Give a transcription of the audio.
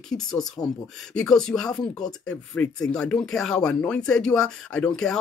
Keeps us humble because you haven't got everything. I don't care how anointed you are. I don't care how